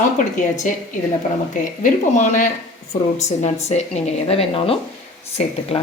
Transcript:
சமப்படுத்தியாச்சு. இதில் இப்போ நமக்கு விருப்பமான ஃப்ரூட்ஸு, நட்ஸு நீங்கள் எதை வேணாலும் சேர்த்துக்கலாம்.